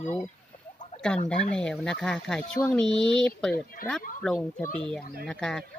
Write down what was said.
ยุ กันได้แล้วนะคะค่ะช่วงนี้เปิดรับลงทะเบียนนะคะ